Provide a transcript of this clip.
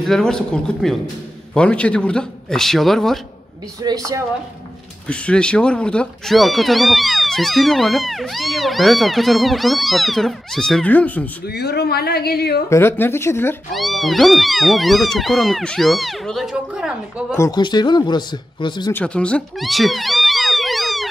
Kediler varsa korkutmayalım. Var mı kedi burada? Eşyalar var. Bir sürü eşya var. Bir sürü eşya var burada. Şuraya arka tarafa bak. Ses geliyor hala. Ses geliyor baba. Berat arka tarafa bakalım. Arka taraf. Sesleri duyuyor musunuz? Duyuyorum, hala geliyor. Berat nerede kediler? Allah. Burada mı? Ama burada çok karanlıkmış ya. Burada çok karanlık baba. Korkunç değil oğlum burası. Burası bizim çatımızın içi.